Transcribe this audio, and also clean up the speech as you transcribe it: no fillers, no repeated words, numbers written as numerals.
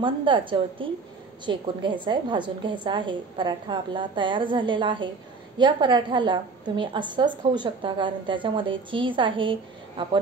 मंद आचेवरती शेकून घ्यायचा आहे, भाजून घ्यायचा आहे. पराठा आपला तयार झालेला आहे. या पराठ्याला तुम्ही असंच खाऊ शकता, कारण त्याच्यामध्ये चीज आहे. आपण.